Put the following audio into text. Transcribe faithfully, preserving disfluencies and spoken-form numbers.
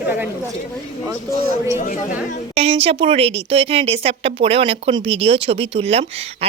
টাকা নিচ্ছে, অত রেঞ্জও না। শাহেনশা পুরো রেডি। তো এখানে ড্রেস আপটা পরে অনেকক্ষণ ভিডিও ছবি তুললাম আর।